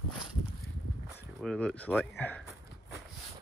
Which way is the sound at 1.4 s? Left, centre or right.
Centre.